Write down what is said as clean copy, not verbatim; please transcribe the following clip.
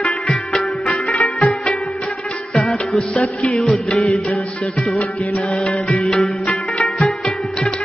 ستا کوڅه کې ودرېدل څه ټوکې نه دي.